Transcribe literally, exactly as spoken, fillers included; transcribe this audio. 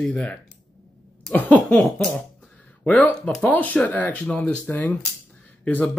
See that? Oh, well, the fall shut action on this thing is about.